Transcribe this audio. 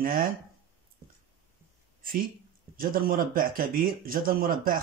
2 في جذر مربع كبير جذر مربع.